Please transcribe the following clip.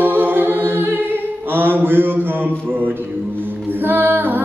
I will comfort you.